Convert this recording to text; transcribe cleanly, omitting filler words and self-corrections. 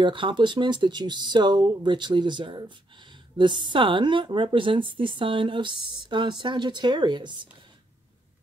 Accomplishments that you so richly deserve. The sun represents the sign of Sagittarius.